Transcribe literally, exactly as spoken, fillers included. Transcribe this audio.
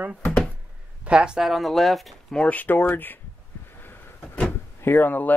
Past that on the left, more storage. Here on the left.